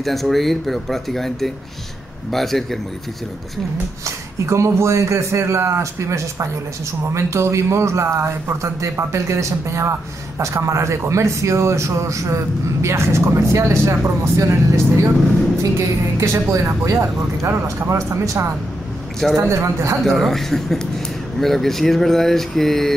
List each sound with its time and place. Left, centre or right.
0.0 s speech: centre
4.0 s speech: right
16.2 s a man's voice: right
16.6 s a man's voice: right
20.0 s speech: centre